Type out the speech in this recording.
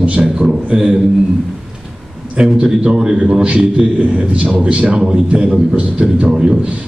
Secolo. È un territorio che conoscete, diciamo che siamo all'interno di questo territorio.